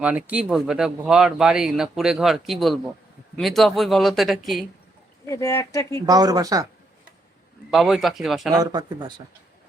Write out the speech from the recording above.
মানে কি বলবো, এটা ঘর বাড়ি না কুড়ে ঘর কি বলবো? মিতু আপুই বলো তো এটা কি? এটা একটা কি বাউর বাসা। বাবুই পাখির বাসা না? বাউর পাখির বাসা।